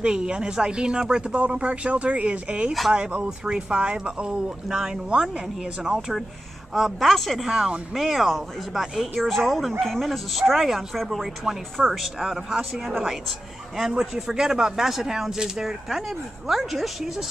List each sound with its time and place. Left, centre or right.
0.0 s a man's voice: centre